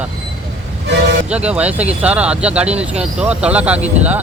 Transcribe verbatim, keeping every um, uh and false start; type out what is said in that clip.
ಅಜ್ಜಗೆ ವಯಸ್ಸಾಗಿತ್ತು sir. ಅಜ್ಜ ಗಾಡಿ ನಿಲ್ಸ್ಕೊಂಡಿತ್ತು, ತಳ್ಳಕ್ಕಾಗಿದ್ದಿಲ್ಲ.